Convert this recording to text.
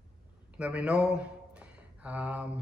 Let me know.